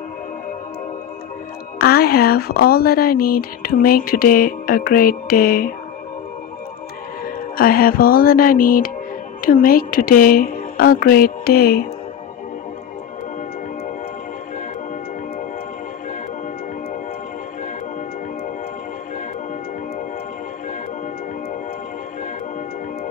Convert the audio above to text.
I have all that I need to make today a great day. I have all that I need to make today a great day.